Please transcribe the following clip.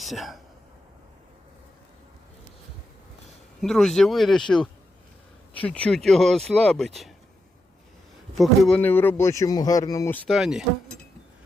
Друзі, вирішив чуть-чуть його ослабити, поки вони в робочому гарному стані.